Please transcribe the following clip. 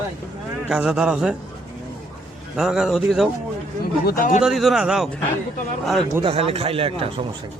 কাজা দাঁড়াও, দাঁড়াও, ওদিকে যাও। গুতা দিত না, যাও। আরে গুতা খাইলে খাইলে একটা সমস্যা কি?